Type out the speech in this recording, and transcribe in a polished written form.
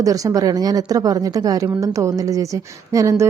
ദർശൻ പറയണം, ഞാൻ എത്ര പറഞ്ഞിട്ടും കാര്യമുണ്ടെന്ന് തോന്നുന്നില്ല ചേച്ചി, ഞാൻ എന്തോ.